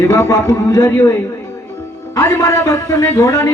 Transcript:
એવા બાપુ ગુજારીઓએ આજ મારા ભક્તને ઘોડાની.